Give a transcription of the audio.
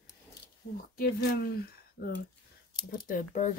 We'll give him put the burger.